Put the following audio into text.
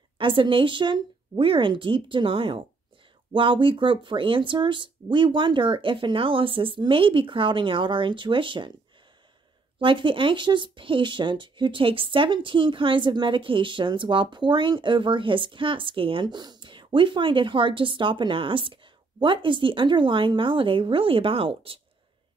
As a nation, we're in deep denial. While we grope for answers, we wonder if analysis may be crowding out our intuition. Like the anxious patient who takes 17 kinds of medications while poring over his CAT scan, we find it hard to stop and ask, what is the underlying malady really about?